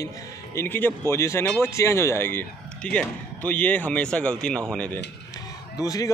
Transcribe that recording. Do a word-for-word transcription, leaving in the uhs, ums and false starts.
इनकी जो पोजीशन है वो चेंज हो जाएगी, ठीक है। तो ये हमेशा गलती ना होने दें। दूसरी।